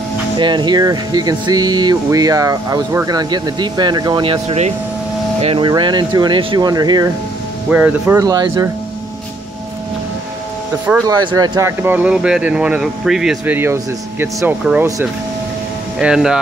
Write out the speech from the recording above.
And here you can see I was working on getting the deep bander going yesterday, and we ran into an issue under here where the fertilizer I talked about a little bit in one of the previous videos gets so corrosive, and